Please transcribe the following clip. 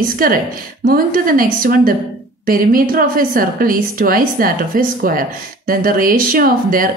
Is correct. Moving to the next one, the perimeter of a circle is twice that of a square. Then the ratio of their